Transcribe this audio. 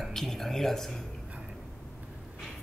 楽器に限らず。